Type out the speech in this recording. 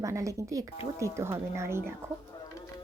বানালে কিন্তু একটুও তিতো হবে না। আর এই দেখো।